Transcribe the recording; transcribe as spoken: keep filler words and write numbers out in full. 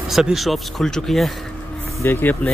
सभी शॉप्स खुल चुकी हैं। देखिए अपने।